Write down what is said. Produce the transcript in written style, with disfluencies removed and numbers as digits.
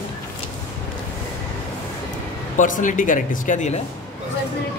Personality characteristics क्या दिया है?